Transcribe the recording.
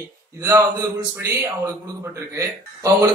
இதுதான் வந்து ரூல்ஸ் படி அவங்களுக்கு கொடுக்கப்பட்டிருக்கு. இப்போ அவங்களுக்கு.